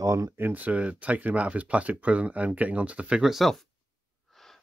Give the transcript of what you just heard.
On into taking him out of his plastic prison and getting onto the figure itself.